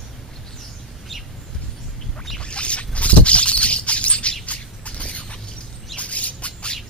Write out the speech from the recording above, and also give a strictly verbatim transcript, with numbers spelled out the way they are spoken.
(no speech)